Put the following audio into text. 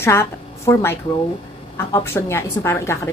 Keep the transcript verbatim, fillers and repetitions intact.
Trap for micro, ang option niya is yung parang ikakabit.